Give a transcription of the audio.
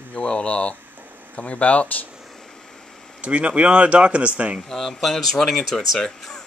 Didn't go well at all. Coming about. Do we know? We don't know how to dock in this thing. I'm planning on just running into it, sir.